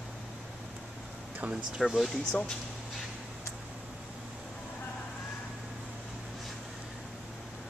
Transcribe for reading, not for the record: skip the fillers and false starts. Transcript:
Cummins turbo diesel.